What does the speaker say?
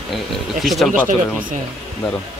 Crystal পাথরের মধ্যে। দাঁড়াও।